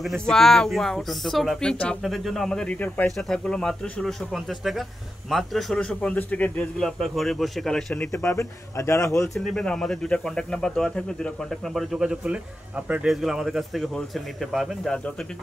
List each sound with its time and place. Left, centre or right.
0.2 s speech: centre
2.0 s speech: centre
4.3 s speech: centre
5.8 s speech: left
6.8 s speech: centre
8.4 s speech: left
9.3 s speech: centre
11.7 s speech: centre
12.2 s speech: right
13.0 s speech: centre